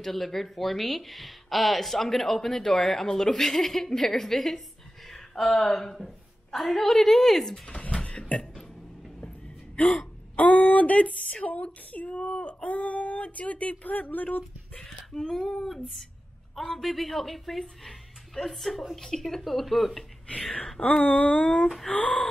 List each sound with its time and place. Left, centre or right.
0.0 s a woman's voice: centre
7.6 s a sound: left
10.3 s speech: left
14.8 s a woman's voice: centre
21.0 s speech: left
21.9 s speech: left